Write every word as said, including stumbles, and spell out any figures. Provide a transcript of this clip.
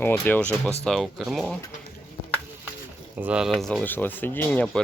От я вже поставив кермо. Зараз залишилось сидіння.